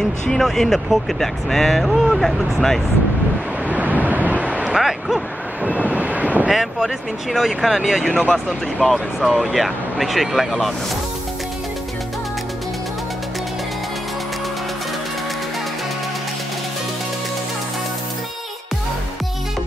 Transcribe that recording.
Minccino in the Pokedex, man. Oh, that looks nice. Alright, cool. And for this Minccino, you kind of need a Unova Stone to evolve it. So yeah, make sure you collect a lot of them.